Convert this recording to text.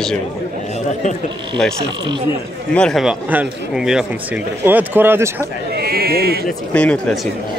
الله يسلمك. مرحبا. 1150 درهم. وهاد الكرة هادي شحال؟ 32. 32.